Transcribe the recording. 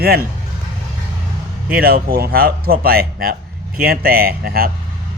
งื่อน ที่เราผูกรองเท้าทั่วไปนะครับ เพียงแต่นะครับ